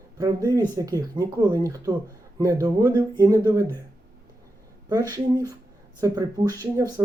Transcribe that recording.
Правдивість яких ніколи ніхто не доводив і не доведе. Перший міф – це припущення.